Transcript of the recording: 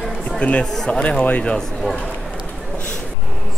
इतने सारे हवाई जहाज, वाह।